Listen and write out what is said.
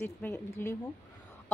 में निकली हूँ।